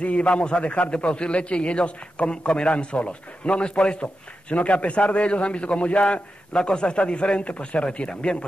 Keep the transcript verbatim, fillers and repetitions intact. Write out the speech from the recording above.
Y vamos a dejar de producir leche y ellos com- comerán solos. No, no es por esto, sino que a pesar de ellos han visto como ya la cosa está diferente, pues se retiran. Bien, pues.